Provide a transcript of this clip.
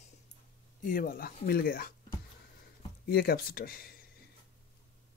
ये वाला मिल गया, ये कैपेसिटर।